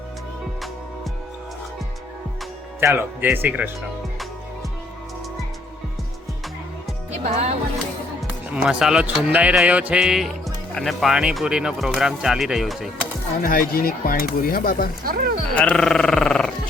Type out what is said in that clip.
ચાલો, જય શ્રી કૃષ્ણ. મસાલો છુંદાઈ રહ્યો છે અને પાણીપુરીનો પ્રોગ્રામ ચાલી રહ્યો છે. અનહાઇજીનિક પાણીપુરી, હા બાપા. અર્ર.